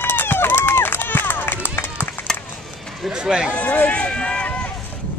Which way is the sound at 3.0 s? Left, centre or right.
Centre.